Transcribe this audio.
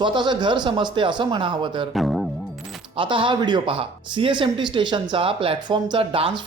स्वतःचं घर समजते असं म्हणा हवं तर. आता हा व्हिडिओ पहा. CSMT स्टेशनचा प्लॅटफॉर्मचा डान्स.